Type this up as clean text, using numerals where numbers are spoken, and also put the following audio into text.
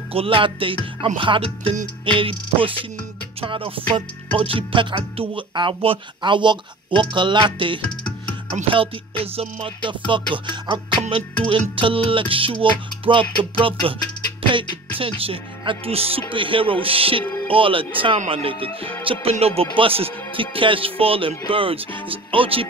Chocolate. I'm hotter than any pussy try to front OG Pack. I do what I want. I walk a latte. I'm healthy as a motherfucker. I'm coming through intellectual brother, brother. Pay attention. I do superhero shit all the time, my nigga. Jumping over buses to catch falling birds. It's OG.